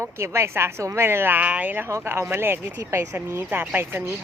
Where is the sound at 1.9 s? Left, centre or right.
Right.